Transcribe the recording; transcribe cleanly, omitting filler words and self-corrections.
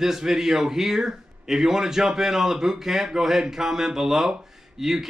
This video here. If you want to jump in on the boot camp, go ahead and comment below. You